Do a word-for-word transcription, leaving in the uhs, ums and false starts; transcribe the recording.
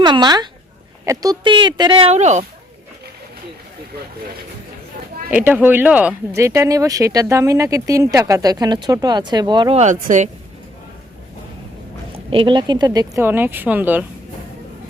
মাম্মা এ তুতি তেরে আউরো। এটা হইল, যেটা নেব সেটার দামই নাকি তিন টাকা। তো এখানে ছোট আছে, বড় আছে। এগুলা কিন্তু দেখতে অনেক সুন্দর।